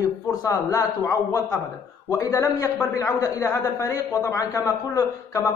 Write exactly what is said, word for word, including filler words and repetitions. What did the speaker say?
فرصة لا تعوض أبدا. وإذا لم يقبل بالعودة إلى هذا الفريق، وطبعا كما قل كما.